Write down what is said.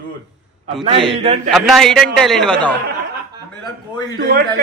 अपना hidden talent बताओ। मेरा कोई हिडन।